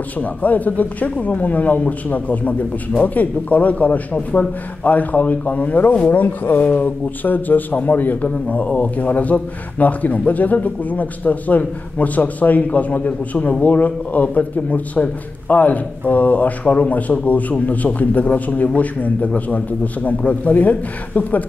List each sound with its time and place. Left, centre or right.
0.2 s speech: left